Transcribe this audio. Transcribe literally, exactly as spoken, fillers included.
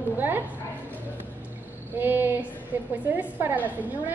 Lugar. Este, pues es para la señora.